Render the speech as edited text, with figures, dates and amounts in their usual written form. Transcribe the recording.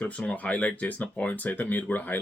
లో హైలైట్ చేసిన పాయింట్స్ అయితే మీరు కూడా.